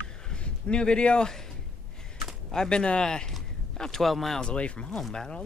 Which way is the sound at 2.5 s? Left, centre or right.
Centre.